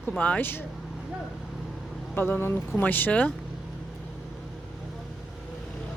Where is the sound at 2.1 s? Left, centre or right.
Left.